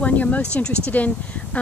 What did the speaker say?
One you're most interested in.